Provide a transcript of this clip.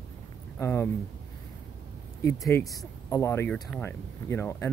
It takes a lot of your time, you know, and